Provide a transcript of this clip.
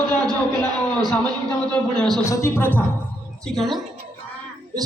જો પેલા સામાજિક વિદ્યામાં તમે ભણ્યા હશો, સતી પ્રથા, ઠીક છે ને? એ.